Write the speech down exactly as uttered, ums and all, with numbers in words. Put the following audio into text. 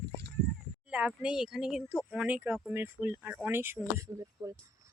লাভ নেই, এখানে কিন্তু অনেক রকমের ফুল আর অনেক সুন্দর সুন্দর ফুল।